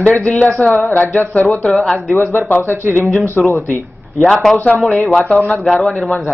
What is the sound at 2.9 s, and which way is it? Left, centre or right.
Speech, left.